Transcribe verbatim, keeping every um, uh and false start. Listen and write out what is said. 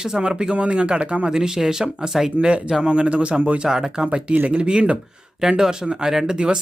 സമർപ്പിക്കുമ്പോൾ നിങ്ങൾക്ക് അടക്കാം. അതിനുശേഷം ആ സൈറ്റിന്റെ ജാമോ അങ്ങനെ എന്തെങ്കിലും സംഭവിച്ചാൽ അടക്കാൻ പറ്റിയില്ലെങ്കിൽ വീണ്ടും രണ്ട് വർഷം, രണ്ട് ദിവസം.